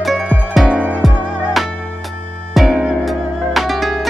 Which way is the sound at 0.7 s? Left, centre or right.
Right.